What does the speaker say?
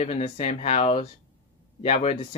Live in the same house. Y'all wear the same.